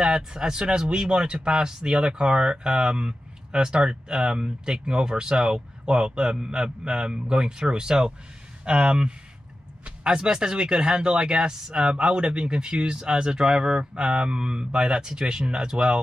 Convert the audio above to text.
That as soon as we wanted to pass, the other car started taking over. So, well, going through. So, as best as we could handle, I guess. I would have been confused as a driver by that situation as well.